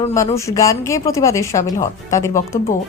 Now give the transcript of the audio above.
মানুষ গান গেয়ে প্রতিবাদে সামিল হন। তাদের বক্তব্য,